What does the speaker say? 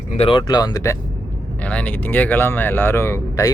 இந்த ரோட்டில் வந்துட்டேன். ஏன்னா இன்றைக்கி திங்கட்கிழமை, எல்லோரும் டை.